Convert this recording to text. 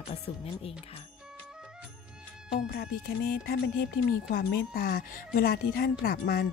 บอสูรนั่นเองค่ะ องค์พระพิฆเนศท่านเป็นเทพที่มีความเมตตา เวลาที่ท่านปราบมาร